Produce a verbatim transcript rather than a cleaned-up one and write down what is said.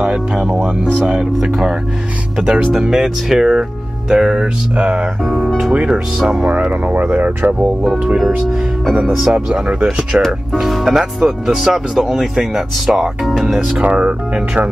Side panel on the side of the car. But there's the mids here. There's uh, tweeters somewhere. I don't know where they are. Treble, little tweeters. And then the subs under this chair. And that's the, the sub is the only thing that's stock in this car in terms